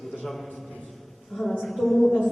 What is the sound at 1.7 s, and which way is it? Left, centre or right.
Speech, centre.